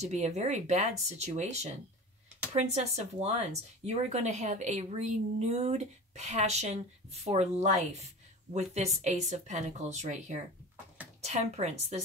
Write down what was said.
To be a very bad situation. Princess of Wands, you are going to have a renewed passion for life with this Ace of Pentacles right here. Temperance, the